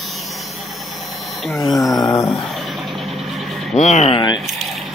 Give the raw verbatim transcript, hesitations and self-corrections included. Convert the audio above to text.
Uh, all right.